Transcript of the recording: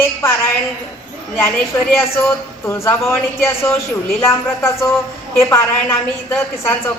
एक पारायण ज्ञानेश्वरी असो, तुळजाभवानीची असो, शिवलीला अमृत असो, हे पारायण आम्ही इथं किसान चौक.